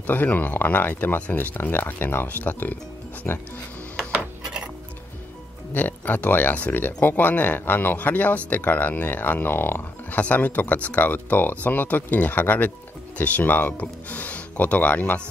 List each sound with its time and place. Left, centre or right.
0.0 s speech: left
5.7 s speech: left